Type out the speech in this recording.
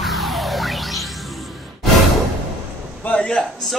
But yeah, so.